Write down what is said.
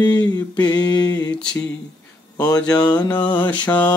পেয়েছি অজানা।